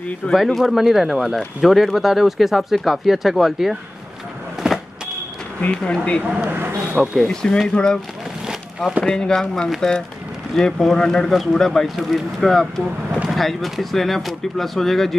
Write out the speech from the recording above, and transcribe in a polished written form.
Value for money रहने वाला है, जो रेट बता रहे हो उसके हिसाब से काफ़ी अच्छा क्वालिटी है। 320। ओके। इसमें ही थोड़ा आप रेंज गाहक मांगता है, ये 400 का सूट है, 2220 का, आपको 28-32 लेना है, 40 प्लस हो जाएगा।